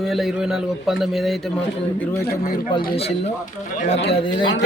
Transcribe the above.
2024 ఒప్పందం ఏదైతే మాకు 29 రూపాయలు చేసిందో మాకు అది ఏదైతే.